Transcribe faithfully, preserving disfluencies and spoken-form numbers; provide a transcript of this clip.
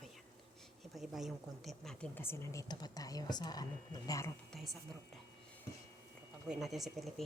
Ayan. Iba-iba yung content natin kasi nandito pa tayo sa ano, naglaro pa tayo sa abroad. Pero pag uwi natin sa Pilipinas,